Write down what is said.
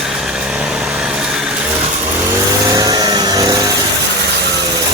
(no speech)